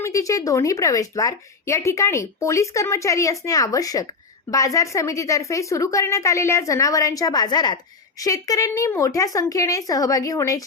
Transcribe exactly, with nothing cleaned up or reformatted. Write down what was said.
समितीचे दोन्ही प्रवेशद्वार या ठिकाणी पोलीस कर्मचारी असणे आवश्यक. बाजार समितीतर्फे सुरू करण्यात आलेल्या जनावरांच्या बाजारात शेतकऱ्यांनी मोठ्या संख्येने सहभागी होण्याची.